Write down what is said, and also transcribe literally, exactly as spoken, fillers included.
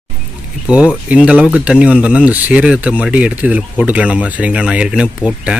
இப்போது இந்த அளவுக்கு தண்ணி வந்தோன்னா இந்த சீரகத்தை மறுபடியும் எடுத்து இதில் போட்டுக்கலாம் நம்ம, சரிங்களா? நான் ஏற்கனவே போட்டேன்.